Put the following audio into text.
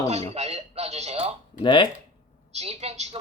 하지 말아주세요. 네. 중이병 취급.